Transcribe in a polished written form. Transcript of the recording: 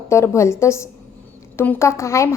तर भलतंच. तुमका काय.